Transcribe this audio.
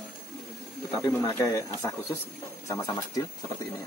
Tetapi memakai asah khusus sama-sama kecil seperti ini.